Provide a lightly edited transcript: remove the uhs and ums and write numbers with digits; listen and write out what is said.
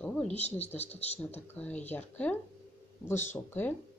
То личность достаточно такая яркая, высокая.